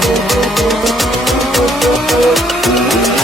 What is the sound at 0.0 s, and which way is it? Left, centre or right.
Music, centre.